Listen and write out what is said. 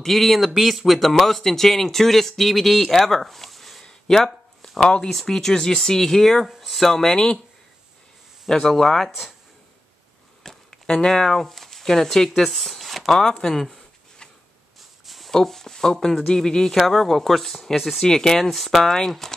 Beauty and the Beast with the most enchanting 2-disc DVD ever. Yep, all these features you see here, so many. There's a lot. And now, gonna take this off and open the DVD cover. Well, of course, as you see again, spine.